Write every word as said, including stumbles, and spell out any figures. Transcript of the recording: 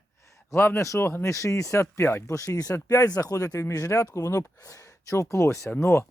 Головне, що не шістдесят п'ять, бо шістдесят п'ять заходити в міжрядку, воно б човплося. Но.